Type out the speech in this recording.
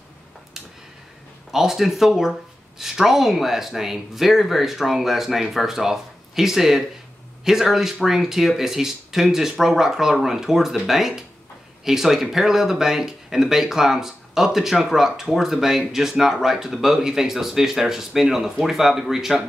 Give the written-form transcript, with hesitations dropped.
Austin Thor, strong last name, very, very strong last name first off. He said his early spring tip is he tunes his Spro RkCrawler to run towards the bank, so he can parallel the bank, and the bait climbs up the chunk rock towards the bank, just not right to the boat. He thinks those fish that are suspended on the 45-degree chunk